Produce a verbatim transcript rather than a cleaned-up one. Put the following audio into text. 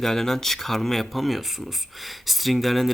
Değerlerinden çıkarma yapamıyorsunuz. String değerlerini.